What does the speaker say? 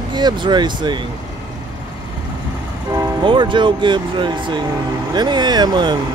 Gibbs Racing. More Joe Gibbs Racing. Denny Hamlin.